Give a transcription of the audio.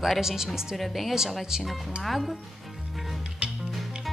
Agora a gente mistura bem a gelatina com água.